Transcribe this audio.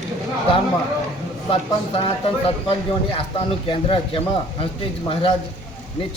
ધામમાં સતપંથ સનાતન સતપંથીઓની આસ્થાનું કેન્દ્ર, જેમાં હંસતીજ મહારાજની.